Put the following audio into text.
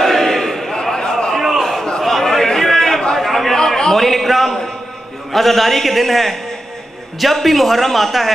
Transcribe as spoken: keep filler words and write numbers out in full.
मोमिनीन इकराम, अज़ादारी के दिन है। जब भी मुहर्रम आता है।